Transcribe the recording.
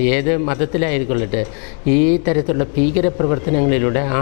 ഏത് മതത്തിലായിക്കൊള്ളട്ടെ, ഈ തരത്തിലുള്ള ഭീകരപ്രവർത്തനങ്ങളിലൂടെ.